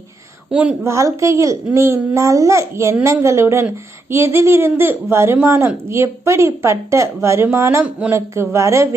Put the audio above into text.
உன் வாழ்க்கையில் நீ நல்ல எண்ணங்களுடன் எதிலிருந்து வருமானம், எப்படிப்பட்ட வருமானம் உனக்கு வர